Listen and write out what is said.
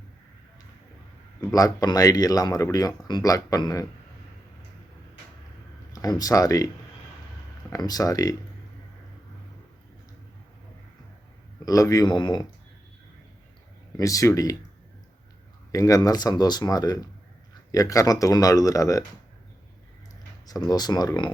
Black பண்ண ID எல்லாம் மறுபடியும் அன்பிளாக் பண்ணு. I'm sorry, I'm sorry. Love you Mammu, miss you D. எங்கே இருந்தாலும் சந்தோஷமாக இரு. எக்காரணத்தை கொண்டு அழுதுடாத, சந்தோஷமாக இருக்கணும்.